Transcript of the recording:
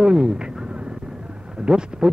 Vrtulník. Dost.